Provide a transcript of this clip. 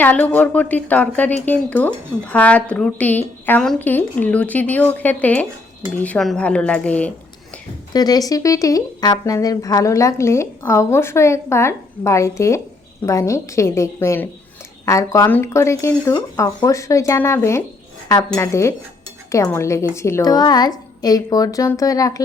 আলু বরবটির তরকারি কিন্তু ভাত, রুটি, এমনকি লুচি দিয়েও খেতে ভীষণ ভালো লাগে। তো রেসিপিটি আপনাদের ভালো লাগলে অবশ্যই একবার বাড়িতে বানিয়ে খেয়ে দেখবেন আর কমেন্ট করে কিন্তু অবশ্যই জানাবেন আপনাদের কেমন লেগেছিল। তো আজ এই পর্যন্তই রাখলাম।